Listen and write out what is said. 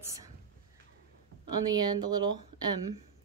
On the end, the little M.